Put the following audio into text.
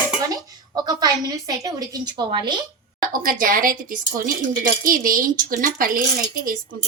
తీసుకొని ఒక 5 మినిట్స్ అయితే ఉడికించుకోవాలి. ఒక జార్ అయితే తీసుకొని ఇందులోకి వేయించుకున్న పల్లీలను అయితే వేసుకుంటున్నాను.